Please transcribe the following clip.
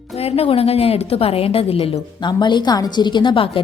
പയറിന്റെ ഗുണങ്ങൾ ഞാൻ എടുത്തു പറയേണ്ടതില്ലല്ലോ. നമ്മൾ ഈ കാണിച്ചിരിക്കുന്ന ബക്കറ്റ്.